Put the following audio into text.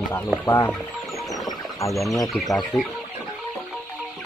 Tak lupa ayamnya dikasih.